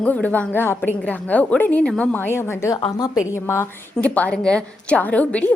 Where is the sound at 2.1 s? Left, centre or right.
Left.